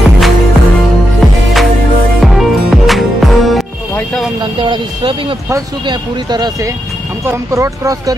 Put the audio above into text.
तो भाई साहब हम दंतेवाड़ा की ट्रैफिक में फंस चुके हैं पूरी तरह से। हमको रोड क्रॉस कर।